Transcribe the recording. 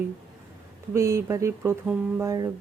তবে এইবারই প্রথমবার।